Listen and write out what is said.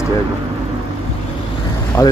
Ale.